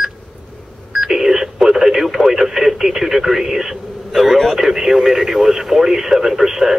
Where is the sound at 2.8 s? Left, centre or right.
Centre.